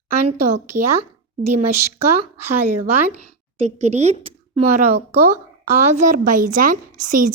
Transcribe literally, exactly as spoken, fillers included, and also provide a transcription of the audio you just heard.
Antakya, Dimashq, Helwan, Tikrit, Morocco, Azerbaijan.